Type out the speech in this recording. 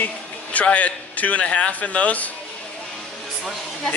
Try a 2.5 in those? This one? Yes.